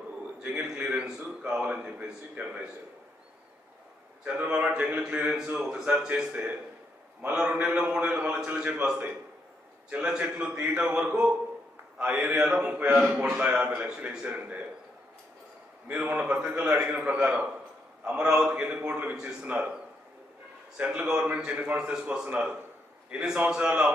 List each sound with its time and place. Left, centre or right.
0.4 s a man's voice: centre
4.2 s a man's voice: centre
12.0 s a man's voice: right
15.9 s a man's voice: centre
20.7 s a man's voice: centre
22.6 s a sound: right
23.3 s a man's voice: centre